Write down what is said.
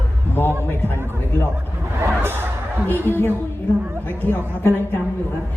มองไม่ทันของอีกรอบ อีกเที่ยวอีกรอบ ไม่เที่ยวครับ กำลังจำอยู่ครับ